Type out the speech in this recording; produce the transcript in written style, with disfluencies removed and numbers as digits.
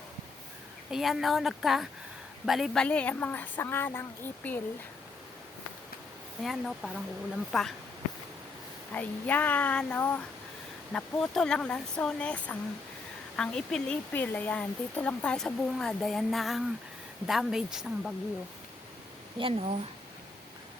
Ayan o, nagka bali-bali ang mga sanga ng ipil. Ayan o, parang uulan pa. Ayan o, naputol ang lansones, ang ipil-ipil. Ayan, dito lang tayo sa bungad. Ayan na ang damage ng bagyo. Ayan o.